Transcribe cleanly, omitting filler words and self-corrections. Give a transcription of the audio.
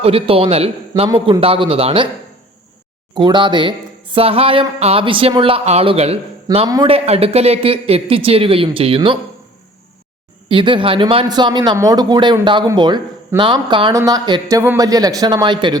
ഒരു തോന്നൽ നമുക്കുണ്ടാകുന്നതാണ്. കൂടാതെ സഹായം ആവശ്യമുള്ള ആളുകൾ നമ്മുടെ അടുക്കലേക്ക് എത്തിച്ചേരുകയും ചെയ്യുന്നു. ഇത് ഹനുമാൻ സ്വാമി നമ്മോടുകൂടെ ഉണ്ടാകുമ്പോൾ നാം കാണുന്ന ഏറ്റവും വലിയ ലക്ഷണമായി കരുതുന്നു.